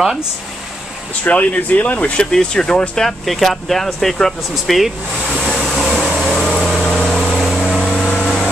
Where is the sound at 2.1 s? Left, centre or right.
Centre.